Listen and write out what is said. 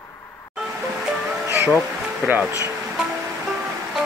Szop pracz.